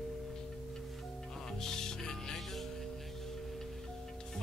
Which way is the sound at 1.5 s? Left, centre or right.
Centre.